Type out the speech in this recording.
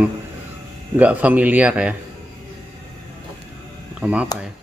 Nggak familiar ya. Aroma apa ya?